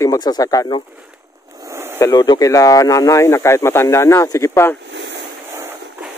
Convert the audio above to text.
Magsasaka, no? Saludo kila nanay na kahit matanda na, sige pa.